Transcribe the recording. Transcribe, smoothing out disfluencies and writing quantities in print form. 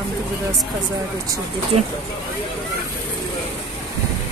Biraz kaza geçirdi dün.